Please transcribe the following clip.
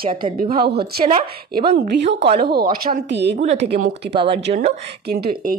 অর্থাৎ বিবাহ হচ্ছে না এবং গৃহকলহ অশান্তি এগুলো থেকে মুক্তি পাওয়ার জন্য কিন্তু এই।